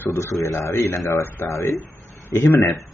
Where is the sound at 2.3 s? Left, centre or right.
Left.